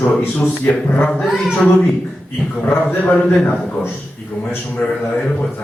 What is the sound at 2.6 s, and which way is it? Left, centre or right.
Speech, left.